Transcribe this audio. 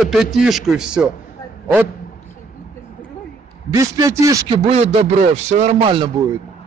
Пятишку и все. Вот без пятишки будет добро, все нормально будет.